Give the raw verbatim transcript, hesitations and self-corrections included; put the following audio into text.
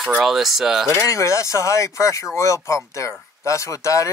For all this, uh... But anyway, that's a high pressure oil pump there. That's what that is.